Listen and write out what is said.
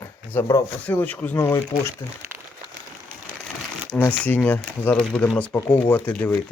Забрав посилочку з Нової пошти. Насіння. Зараз будемо розпаковувати, дивитися.